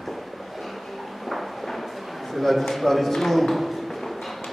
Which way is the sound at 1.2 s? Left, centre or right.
Centre.